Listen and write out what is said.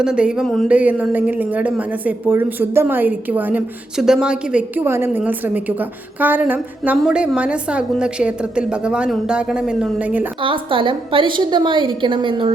ദൈവമുണ്ട് എന്നുണ്ടെങ്കിൽ നിങ്ങളുടെ മനസ്സ് എപ്പോഴും ശുദ്ധമായിരിക്കുവാനും ശുദ്ധമാക്കി വെക്കുവാനും നിങ്ങൾ ശ്രമിക്കുക. കാരണം നമ്മുടെ മനസ്സാകുന്ന ക്ഷേത്രത്തിൽ ഭഗവാൻ ഉണ്ടാകണമെന്നുണ്ടെങ്കിൽ ആ സ്ഥലം പരിശുദ്ധമായിരിക്കണം.